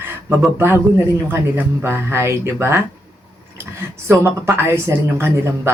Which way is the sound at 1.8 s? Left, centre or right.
Right.